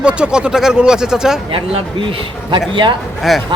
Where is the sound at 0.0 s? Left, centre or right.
Centre.